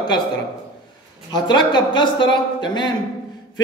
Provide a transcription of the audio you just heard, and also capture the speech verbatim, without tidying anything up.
كاسترا. هتركب كاسترا، تمام. في.